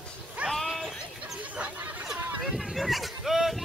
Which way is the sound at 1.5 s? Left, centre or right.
Right.